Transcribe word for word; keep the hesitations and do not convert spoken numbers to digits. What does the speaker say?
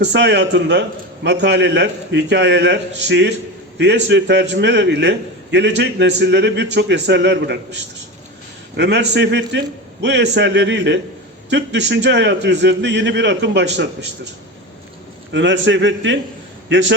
Kısa hayatında makaleler, hikayeler, şiir, piyes ve tercümeler ile gelecek nesillere birçok eserler bırakmıştır. Ömer Seyfettin bu eserleriyle Türk düşünce hayatı üzerinde yeni bir akım başlatmıştır. Ömer Seyfettin, yaşam